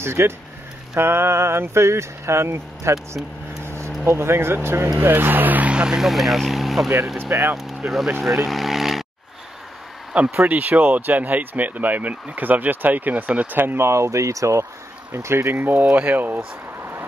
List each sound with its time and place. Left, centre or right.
0.0 s speech: right
3.6 s vehicle: right
4.0 s speech: right; by 6.9 s centre
7.2 s speech: right
7.5 s speech: centre
10.4 s speech: right
15.5 s speech: right